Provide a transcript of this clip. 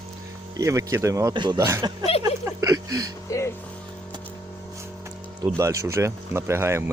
І викидаємо от туди. Тут далі вже напрягаємо.